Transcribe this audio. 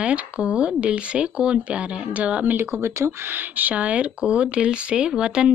को दिल से कौन प्यारा है? जवाब में लिखो बच्चों, शायर को दिल से वतन।